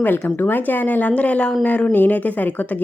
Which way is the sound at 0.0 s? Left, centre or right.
Left.